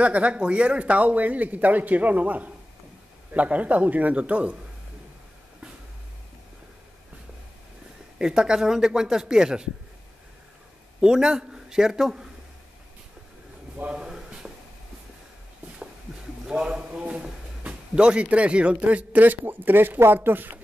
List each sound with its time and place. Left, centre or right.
0.0 s speech: right
8.2 s speech: centre
11.0 s a man's voice: centre
13.9 s a sound: centre
16.4 s a man's voice: centre; by 20.5 s right